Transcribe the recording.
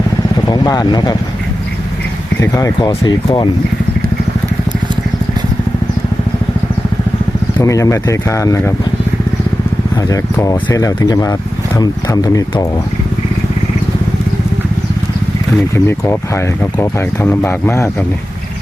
เจ้าของบ้านเนาะครับ ที่เขาให้ก่อสี่ก้อน ตรงนี้ยังไม่เทคานนะครับ อาจจะก่อเสร็จแล้วถึงจะมาทำตรงนี้ต่อ อันนี้จะมีกอไผ่ครับกอไผ่ทำลำบากมากครับนี่